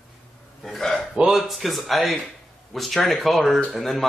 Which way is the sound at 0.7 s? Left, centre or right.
Centre.